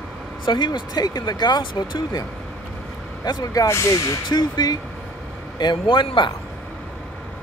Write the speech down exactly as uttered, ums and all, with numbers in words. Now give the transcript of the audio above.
So he was taking the gospel to them. That's what God gave you, two feet and one mouth.